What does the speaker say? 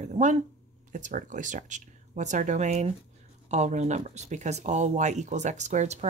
Than 1, it's vertically stretched. What's our domain? All real numbers, because all y equals x squared.